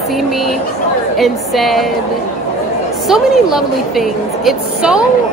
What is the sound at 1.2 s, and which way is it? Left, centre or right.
Speech, centre.